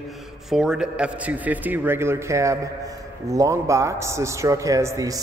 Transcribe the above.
Ford F-250 regular cab long box. This truck has the